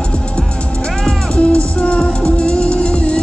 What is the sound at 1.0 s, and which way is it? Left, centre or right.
Music, left.